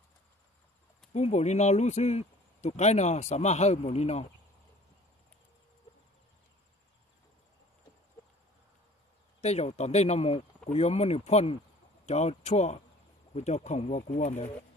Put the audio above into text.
Pub npaum li no lub xwb, tus qaib no xam maj hawj npaum li no. Tej zaum tom ntej no mus kuv yuav muab nws phuaj cov tshuaj, kuv cov khoom uas kuv ua ntawd.